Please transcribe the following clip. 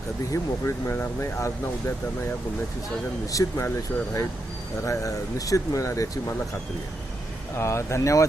कधीही मोकळीक मिळणार नाही. आज ना उद्या त्यांना या गुन्ह्याची सजा निश्चित मिळाल्याशिवाय निश्चित मिळणार याची मला खात्री आहे. धन्यवाद.